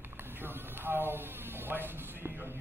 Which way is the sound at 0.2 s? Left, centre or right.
Right.